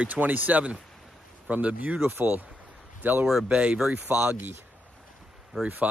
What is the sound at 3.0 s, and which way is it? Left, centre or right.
Speech, right.